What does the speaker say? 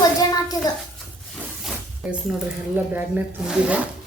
ವಜನ್ ಆಗ್ತದ. ಎಸ್ ನೋಡ್ರಿ, ಎಲ್ಲ ಬ್ಯಾಗ್ನಾಗ ತುಂಬಿದೆ.